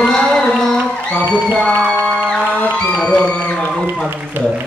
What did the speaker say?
ขอบคุณครับที่มาร่วมงานนี้คอนเสิร์ต